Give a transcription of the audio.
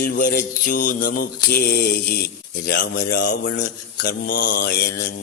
വരച്ചു നമുക്കേകി രാമരാവണ കർമായനങ്ങൾ.